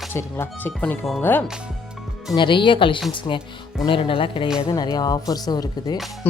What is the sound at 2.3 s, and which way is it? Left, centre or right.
Speech, left.